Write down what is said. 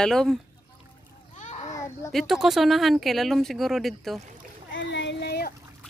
Lalom. Dito ko sunahan kay lalom siguro dito. Layo.